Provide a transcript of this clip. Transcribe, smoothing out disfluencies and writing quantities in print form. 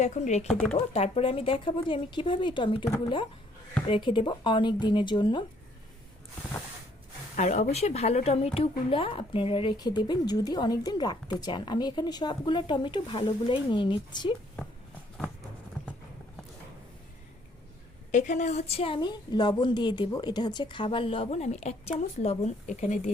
এখন রেখে দেব। তারপরে আমি দেখাবো যে আমি কিভাবে এই টমেটোগুলো রেখে দেব অনেক দিনের জন্য। আর অবশ্যই ভালো টমেটোগুলো আপনারা রেখে দেবেন যদি অনেক দিন রাখতে চান। আমি এখানে সবগুলো টমেটো ভালোগুলোই নিয়ে নিচ্ছি। এখানে হচ্ছে আমি লবণ দিয়ে দেব, এটা হচ্ছে খাবার লবণ। আমি 1 চামচ লবণ এখানে দিয়ে